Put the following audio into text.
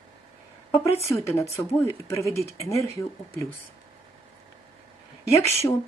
Попрацюйте над собою і переведіть енергію у плюс. Якщо